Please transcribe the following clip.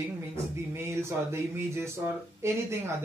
Means the mails or the images or anything other.